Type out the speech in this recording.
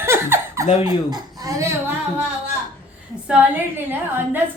Love you. अरे वा वा वा, सॉलिड लिहिलंय ऑन the.